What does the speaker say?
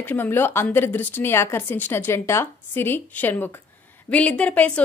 కార్యక్రమంలో అందరి దృష్టిని ఆకర్షించిన జంట సిరి, షణ్ముఖ్. వీళ్ళిద్దరిపై.